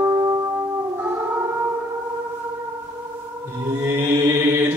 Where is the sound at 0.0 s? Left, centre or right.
Right.